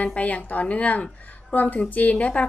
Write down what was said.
ไปอย่างต่อเนื่อง รวมถึงจีนได้ประ